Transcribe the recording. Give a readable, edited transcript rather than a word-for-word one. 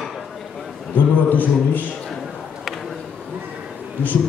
ধন্যবাদ। 219, 200।